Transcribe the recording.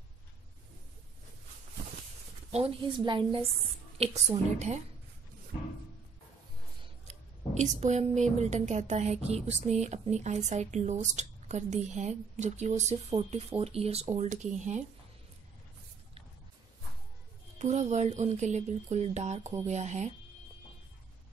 On his blindness एक sonnet है। इस पोएम में मिल्टन कहता है कि उसने अपनी आईसाइट लॉस्ट कर दी है, जबकि वो सिर्फ 44 इयर्स ओल्ड के हैं। पूरा वर्ल्ड उनके लिए बिल्कुल डार्क हो गया है।